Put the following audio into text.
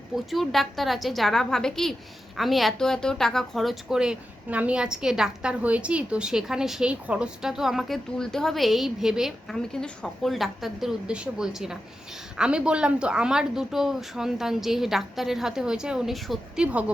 প্রচুর ডাক্তার আছে যারা ভাবে কি আমি এত এত টাকা খরচ করে আমি আজকে ডাক্তার হয়েছি, তো সেখানে সেই খরচটা তো আমাকে তুলতে হবে, এই ভেবে। আমি কিন্তু সকল ডাক্তারদের উদ্দেশ্যে বলছি না, আমি বললাম তো আমার দুটো সন্তান যে ডাক্তারের হাতে হয়েছে উনি সত্যি ভগবান।